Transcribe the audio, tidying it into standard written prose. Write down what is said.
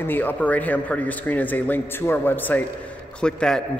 In the upper right-hand part of your screen is a link to our website. Click that and